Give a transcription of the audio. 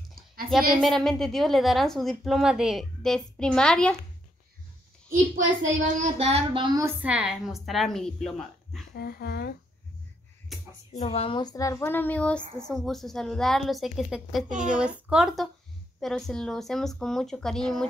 Así ya primeramente Dios le darán su diploma de primaria. Y pues ahí van a dar, vamos a mostrar mi diploma, ¿verdad? Ajá. Lo va a mostrar. Bueno, amigos, es un gusto saludarlos. Sé que este video es corto, pero se lo hacemos con mucho cariño y mucho